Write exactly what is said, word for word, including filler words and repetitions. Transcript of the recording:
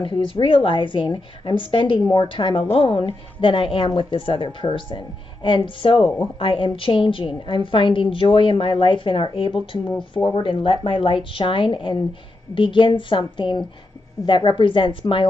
Who's realizing I'm spending more time alone than I am with this other person. And so I am changing. I'm finding joy in my life and are able to move forward and let my light shine and begin something that represents my